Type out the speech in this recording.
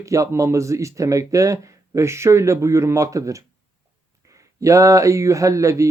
Yapmamızı istemekte ve şöyle buyurmaktadır. Ya eyyühellezî.